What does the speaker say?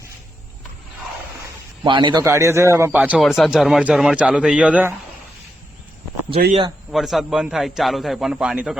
પાણી તો કાઢીએ છે, પણ પાછો વરસાદ ઝરમર ઝરમર ચાલુ થઈ ગયો છે. જોઈએ વરસાદ બંધ થાય, ચાલુ થાય, પણ પાણી તો.